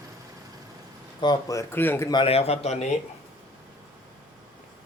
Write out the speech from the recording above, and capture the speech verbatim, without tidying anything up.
ก็เปิดเครื่องขึ้นมาแล้วครับตอนนี้